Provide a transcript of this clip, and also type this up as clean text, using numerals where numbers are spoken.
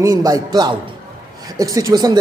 Mean by cloud? एक situation.